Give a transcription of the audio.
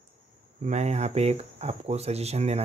मैं यहाँ पे एक आपको सजेशन देना।